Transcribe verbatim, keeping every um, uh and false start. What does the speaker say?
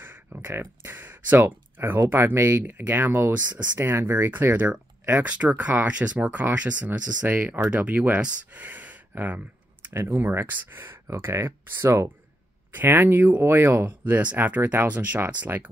Okay, so I hope I've made Gamo's stand very clear. They're extra cautious, more cautious than, let's just say, R W S um, and Umarex. Okay, so can you oil this after a thousand shots? Like